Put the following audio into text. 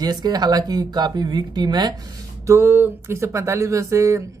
GSK हालांकि काफ़ी week team है, तो 145 बजे से।